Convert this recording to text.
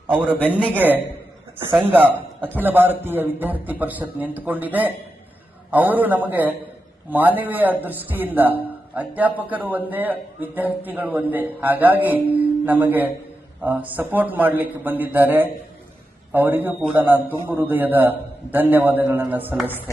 ಅವರ ಬೆನ್ನಿಗೆ ಸಂಘ ಅಖಿಲ ಭಾರತೀಯ ವಿದ್ಯಾರ್ಥಿ ಪರಿಷತ್ ನಿಂತುಕೊಂಡಿದೆ. ಅವರು ನಮಗೆ ಮಾನವೀಯ ದೃಷ್ಟಿಯಿಂದ ಅಧ್ಯಾಪಕರು ಒಂದೇ, ವಿದ್ಯಾರ್ಥಿಗಳು ಒಂದೇ, ಹಾಗಾಗಿ ನಮಗೆ ಸಪೋರ್ಟ್ ಮಾಡಲಿಕ್ಕೆ ಬಂದಿದ್ದಾರೆ. ಅವರಿಗೂ ಕೂಡ ನಾನು ತುಂಬು ಹೃದಯದ ಧನ್ಯವಾದಗಳನ್ನು ಸಲ್ಲಿಸ್ತೇನೆ.